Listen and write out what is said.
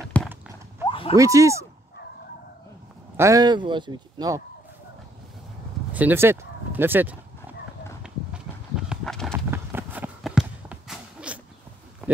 8-6. Ah ouais, c'est 8. Non. C'est 9-7. 9-7.